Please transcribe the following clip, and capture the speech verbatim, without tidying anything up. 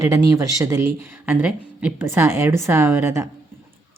ಎರಡನೇ ವರ್ಷದಲ್ಲಿ, ಅಂದರೆ ಇಪ್ಪ ಸಾ ಎರಡು ಸಾವಿರದ.